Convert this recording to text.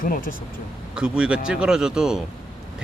그건 어쩔 수 없죠. 그 부위가 찌그러져도.